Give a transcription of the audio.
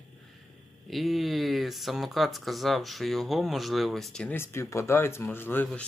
І самокат сказав, що його можливості не співпадають з можливостями.